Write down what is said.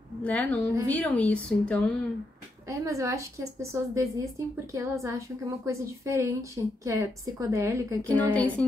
né, não viram isso, então. É, mas eu acho que as pessoas desistem porque elas acham que é uma coisa diferente, que é psicodélica, que não tem